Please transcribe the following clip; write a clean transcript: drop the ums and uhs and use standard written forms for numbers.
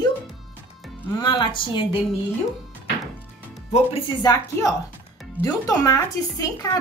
Uma latinha de milho. Vou precisar aqui, ó, de um tomate sem